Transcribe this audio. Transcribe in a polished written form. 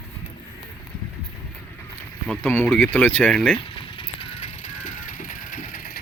మొత్తం 3 గిత్తలు వచ్చాయండి.